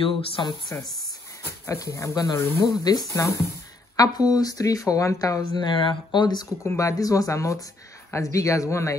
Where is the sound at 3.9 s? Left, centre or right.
Left.